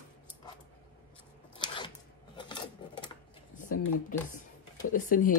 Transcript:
So I'm going to just put this in here.